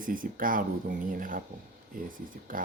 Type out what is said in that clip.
49 ดูตรงนี้นะครับผม A49